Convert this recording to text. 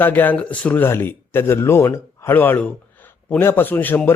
गँग सुरू झाली. त्याचं लोण हळूहळू पुण्यापासून 100.